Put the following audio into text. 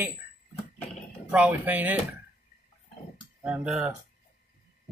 Probably paint it. And